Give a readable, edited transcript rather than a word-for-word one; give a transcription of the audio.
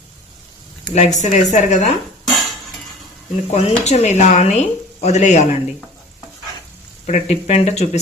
Legs వేశారు కదా, దీన్ని కొంచెం ఇలా అని వదిలేయాలండి. ఇప్పుడు టిప్ ఏంటో చూపిస్తాను.